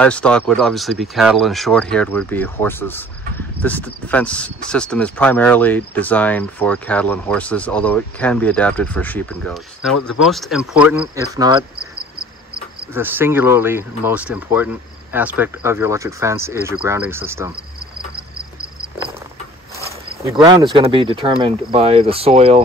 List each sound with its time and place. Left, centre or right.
0.0 s speech: centre
12.9 s speech: centre
20.2 s speech: centre